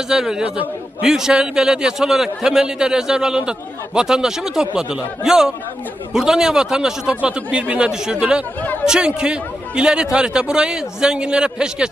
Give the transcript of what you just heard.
Rezerv. Büyükşehir Belediyesi olarak Temelli'de rezerv alanında vatandaşı mı topladılar? Yok. Burada niye vatandaşı toplatıp birbirine düşürdüler? Çünkü ileri tarihte burayı zenginlere peşkeş.